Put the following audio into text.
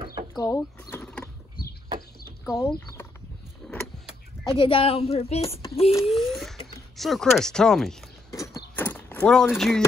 Go. Go. I did that on purpose. So Chris, tell me, what all did you